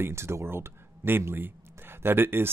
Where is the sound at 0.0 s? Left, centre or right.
Right.